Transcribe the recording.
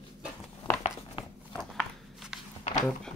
Hop.